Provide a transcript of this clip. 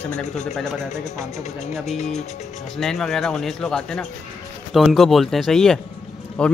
मैंने अभी थोड़ी देर पहले बताया था कि फार्म से पहुँचाएंगे। अभी हसनैन वगैरह उन्नीस लोग आते हैं ना तो उनको बोलते हैं, सही है। और।